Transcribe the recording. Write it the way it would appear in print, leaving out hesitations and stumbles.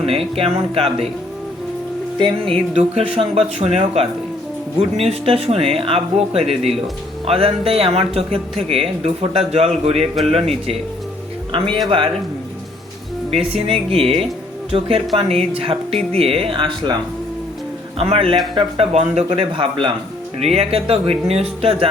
শুনে কেমন কাঁদে, তেমনি দুঃখের সংবাদ শুনেও কাঁদে। গুড নিউজটা শুনে আব্বুও কেঁদে দিল। অজান্তেই আমার চোখের থেকে দুফোঁটা জল গড়িয়ে পড়ল নিচে। আমি এবার বেসিনে গিয়ে চোখের পানি ঝাপটি দিয়ে আসলাম। আমার ল্যাপটপটা বন্ধ করে ভাবলাম, রিয়াকে তো গুড নিউজটা।